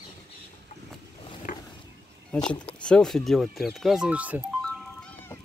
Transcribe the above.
Значит, селфи делать ты отказываешься.